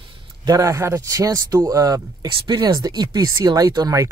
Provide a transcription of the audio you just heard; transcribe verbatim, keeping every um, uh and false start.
That I had a chance to uh, experience the E P C light on my